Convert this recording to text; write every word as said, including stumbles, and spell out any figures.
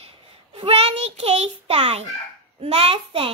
Franny K. Stein, Math.